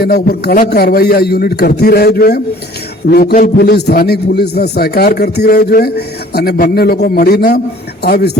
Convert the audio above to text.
એના ઉપર કડક કાર્યવાહી આ યુનિટ કરતી રહે જોઈએ. લોકલ પોલીસ, સ્થાનિક પોલીસને સહકાર કરતી રહે જોઈએ અને બંને લોકો મળીને આ વિસ્તાર.